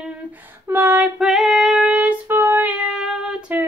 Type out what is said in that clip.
My prayer is for you to.